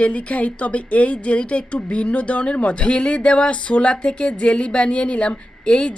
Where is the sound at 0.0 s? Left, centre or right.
Left.